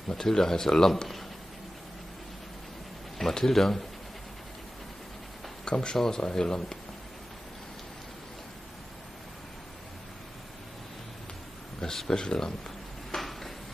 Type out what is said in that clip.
Matilda has a lump. Matilda, come show us your lump. A special lump.